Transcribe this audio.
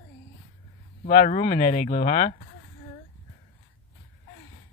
A lot of room in that igloo, huh?